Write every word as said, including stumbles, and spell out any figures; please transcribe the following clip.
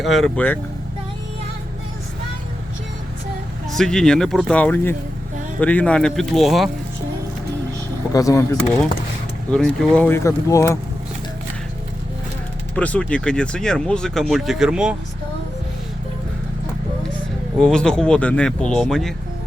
Аербек. Сидіння не продавлені. Оригінальна підлога. Показуємо вам підлогу. Зверніть увагу, яка підлога. Присутній кондиціонер, музика, мультикермо. Воздуховоди не поломані.